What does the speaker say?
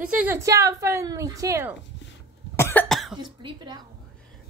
This is a child-friendly channel. Just bleep it out.